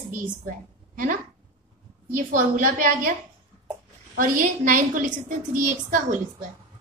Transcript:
B square, है ना। ये फॉर्मूला पे आ गया। और ये 9 को लिख सकते हैं 3x का होल स्क्वायर।